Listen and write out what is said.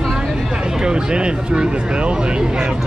It goes in and through the building.